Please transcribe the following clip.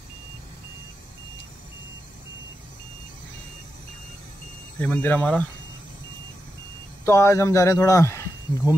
ये मंदिर हमारा। तो आज हम जा रहे हैं थोड़ा घूमने।